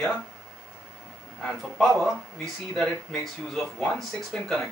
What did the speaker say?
Here. And for power, we see that it makes use of one 6-pin connector.